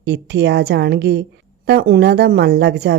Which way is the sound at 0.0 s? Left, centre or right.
Right.